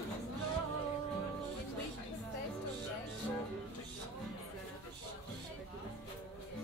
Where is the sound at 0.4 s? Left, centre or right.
Right.